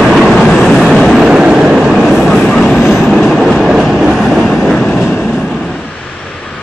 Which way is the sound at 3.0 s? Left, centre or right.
Centre.